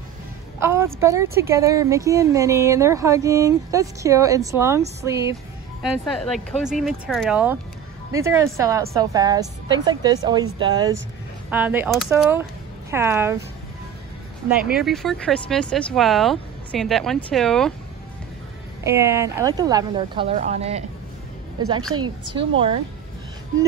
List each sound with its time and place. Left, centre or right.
0.6 s a woman's voice: centre
14.5 s speech: centre
18.9 s a woman's voice: centre
22.3 s a woman's voice: centre